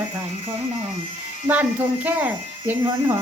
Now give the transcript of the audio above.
ถานของน้อง บ้านทงแค่เป็นหนหอ